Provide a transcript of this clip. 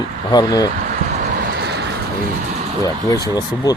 Гарного як, вечора суботи.